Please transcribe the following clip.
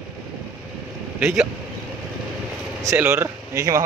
Lha iki sik, Lur, iki mau.